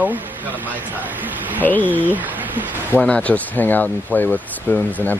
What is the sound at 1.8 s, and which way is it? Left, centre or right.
Speech, right.